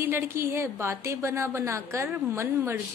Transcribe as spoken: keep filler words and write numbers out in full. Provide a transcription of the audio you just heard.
लड़की है, बातें बना बना कर मन मर्जी।